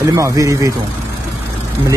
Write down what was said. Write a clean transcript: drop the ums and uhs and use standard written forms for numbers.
الماء فيريفيتو.